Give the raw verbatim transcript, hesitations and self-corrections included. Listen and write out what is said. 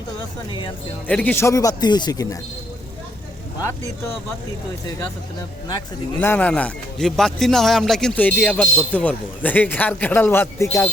এটা কি সবই বাড়তি হয়েছে কিনা? বাতি তো বাতি তো হইছে, গাছের তো নাকছে। না না না, যদি বাড়তি না হয় আমরা কিন্তু এটি আবার ধরতে পারবো কার কাঁঠাল বাড়তি কার।